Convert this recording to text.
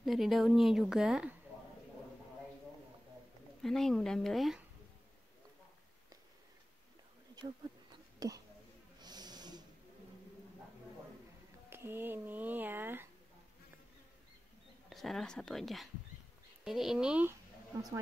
Dari daunnya juga. Mana yang udah ambil ya? Udah copot. Oke. Oke, ini ya. Terus adalah satu aja. Jadi ini langsung.